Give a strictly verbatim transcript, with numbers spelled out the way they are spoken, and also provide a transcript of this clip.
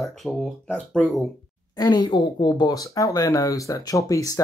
That claw, that's brutal. Any Orc Warboss out there knows that choppy,